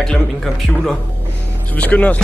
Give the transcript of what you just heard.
Jeg glemte min computer. Så vi skynder os.